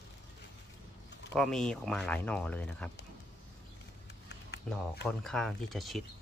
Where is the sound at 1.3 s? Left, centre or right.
Centre.